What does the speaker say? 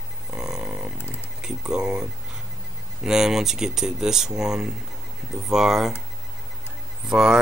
Keep going. And then once you get to this one, the var.